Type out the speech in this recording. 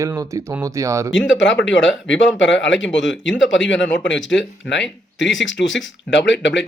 796. இந்த ப்ராப்பர்ட்டியோட விவரம் பெற அழைக்கும் போது இந்த பதிவு என்ன நோட் பண்ணி வச்சுட்டு 936268888.